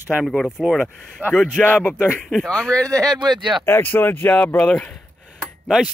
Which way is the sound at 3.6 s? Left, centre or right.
Left.